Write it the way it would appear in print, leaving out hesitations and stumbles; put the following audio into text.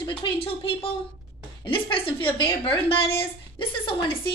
Between two people, and this person feel very burdened by this. This is someone to see.